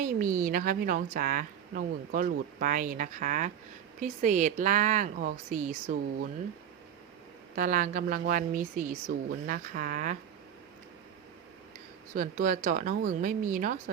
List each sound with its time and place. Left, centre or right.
0.0 s a woman's voice: right
7.5 s a woman's voice: right
12.1 s a woman's voice: right